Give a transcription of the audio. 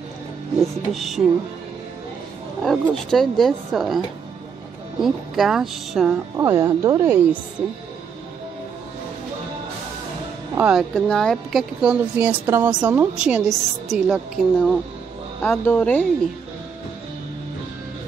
Desse bichinho. Eu gostei desse, olha. Encaixa. Olha, adorei isso. Olha, na época que quando vinha essa promoção não tinha desse estilo aqui, não. Adorei.